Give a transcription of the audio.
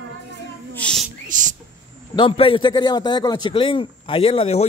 Don Pey, ¿usted quería batallar con la Chiclín? Ayer la dejó.